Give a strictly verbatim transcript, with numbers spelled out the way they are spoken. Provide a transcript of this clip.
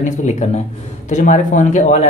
पर क्लिक करना है। तो जो हमारे फ़ोन के ऑल।